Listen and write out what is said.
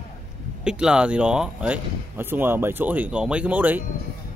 XL gì đó. Đấy, nói chung là 7 chỗ thì có mấy cái mẫu đấy.